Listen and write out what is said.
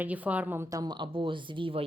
Радіфармом там або з Віва.